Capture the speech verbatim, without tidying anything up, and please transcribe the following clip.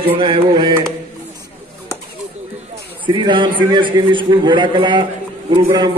होना है वो है Shri Ram senior secondary school Bhora Kalan Gurugram.